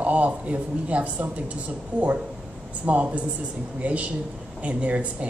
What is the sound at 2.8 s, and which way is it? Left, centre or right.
Speech, right.